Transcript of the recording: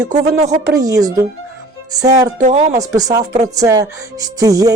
Очікуваного приїзду. Сер Томас писав про це з тієї.